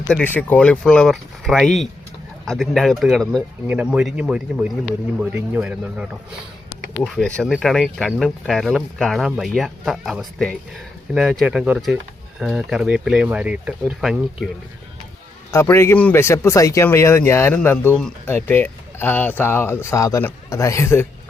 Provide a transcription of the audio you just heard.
അടുത്ത dish cauliflower fry അതിന്റെ അകത്ത് കിടന്ന് ഇങ്ങനെ മൊരിഞ്ഞ് മൊരിഞ്ഞ് മൊരിഞ്ഞ് മൊരിഞ്ഞ് മൊരിഞ്ഞ് വരുന്നുണ്ട് കേട്ടോ. വിശന്നിട്ടാണെങ്കിൽ കണ്ണും കരളും കാണാൻ വയ്യാത്ത അവസ്ഥയായി. പിന്നെ ചേട്ടൻ കുറച്ച് കറിവേപ്പിലയും വാരിയിട്ട് ഒരു ഭംഗിക്ക് വേണ്ടി. അപ്പോഴേക്കും വിശപ്പ് സഹിക്കാൻ വയ്യാതെ ഞാനും നന്ദുവും മറ്റേ ആ സാധനം, അതായത്